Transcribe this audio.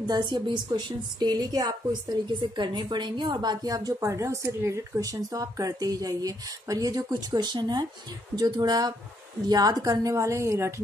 10 या 20 questions daily के आपको इस तरीके से करने पड़ेंगे और बाकी आप जो पढ़ रहे हैं उससे रिलेटेड क्वेश्चंस तो आप करते ही जाइए। और ये जो कुछ क्वेश्चन है जो थोड़ा याद करने वाले, रटने।